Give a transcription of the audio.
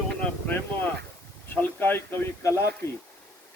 પ્રેમમાં છલકાય કવિ કલાપી.